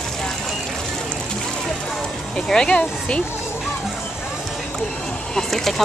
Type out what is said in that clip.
Okay, here I go. See? Now see if they come.